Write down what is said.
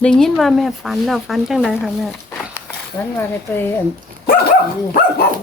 ได้ยินว่าแม่ฝันแล้วฝันจังไดคะแม่ ฝันว่าได้ไปอั่น